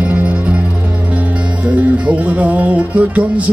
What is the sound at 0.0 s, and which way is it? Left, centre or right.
Music, right.